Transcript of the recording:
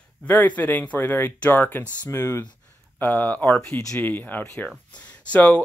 Very fitting for a very dark and smooth RPG out here. So.